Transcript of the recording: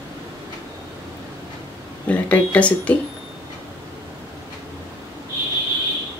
நல்லா டைட்டாக சுற்றி.